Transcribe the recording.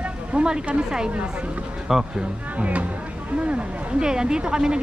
Bumalik kami sa IBC. Okay. No. Hindi, nandito kami.